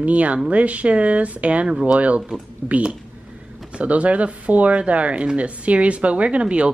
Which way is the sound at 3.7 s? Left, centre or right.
Right.